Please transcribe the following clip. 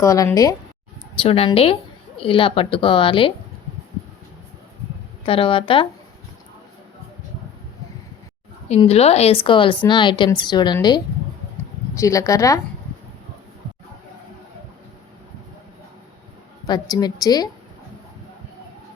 చూడండి, ఇలా పట్టుకోవాలి. తర్వాత ఇందులో వేసుకోవాల్సిన ఐటమ్స్ చూడండి. జీలకర్ర, పచ్చిమిర్చి.